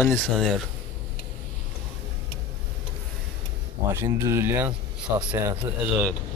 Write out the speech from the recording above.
Konditsioner. Mashina tuzilgan, sostoyanisi ajoyib.